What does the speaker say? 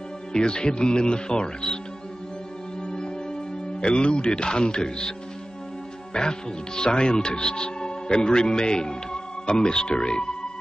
He is hidden in the forest, eluded hunters, baffled scientists, and remained a mystery.